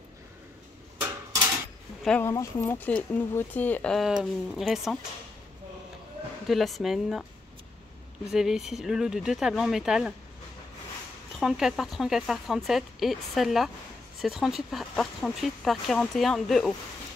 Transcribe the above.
Donc là, vraiment, je vous montre les nouveautés récentes de la semaine. Vous avez ici le lot de deux tables en métal, 34 par 34 par 37, et celle-là, c'est 38 par 38 par 41 de haut.